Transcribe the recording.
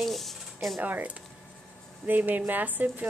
And art. They made massive.